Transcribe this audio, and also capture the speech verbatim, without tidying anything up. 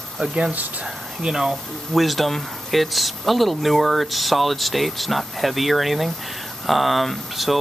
Against, you know, wisdom, it's a little newer, it's solid state, it's not heavy or anything. Um, so.